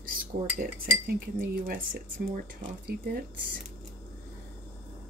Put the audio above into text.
Score Bits. I think in the US it's more Toffee Bits.